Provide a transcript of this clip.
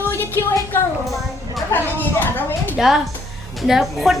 ยักคิ้วให้กล้อง เดี๋ยวคน